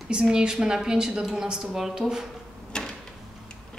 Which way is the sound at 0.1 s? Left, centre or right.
Centre.